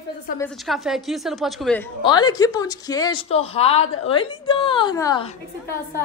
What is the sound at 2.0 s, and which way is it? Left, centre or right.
Speech, centre.